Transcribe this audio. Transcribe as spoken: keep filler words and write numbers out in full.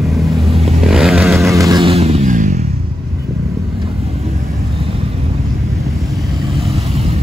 (no speech)